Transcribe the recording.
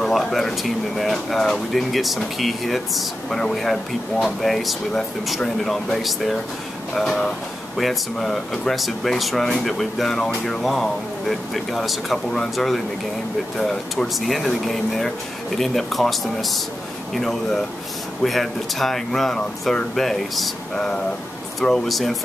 A lot better team than that. We didn't get some key hits whenever we had people on base. We left them stranded on base there. We had some aggressive base running that we've done all year long that got us a couple runs early in the game, but towards the end of the game there, it ended up costing us, you know, we had the tying run on third base. Throw was in.